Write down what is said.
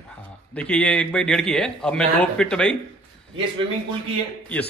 हाँ देखिए ये 1 बाई 1.5 की है। अब मैं 2 फीट भाई, ये स्विमिंग पूल की है। ये।